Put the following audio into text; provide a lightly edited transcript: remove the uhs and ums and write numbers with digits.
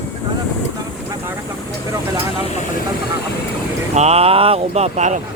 Kailangan po namin matagas lang po, pero kailangan namin papalitan, baka kami Ah, kumba, parang.